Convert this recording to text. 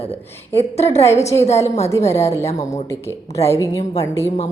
എത്ര ഡ്രൈവ് ചെയ്താലും മതി വരാറില്ല മമ്മൂട്ടിക്ക്. ഡ്രൈവിങ്ങും വണ്ടിയും.